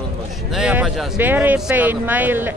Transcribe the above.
Ne yapacağız? Very pain. My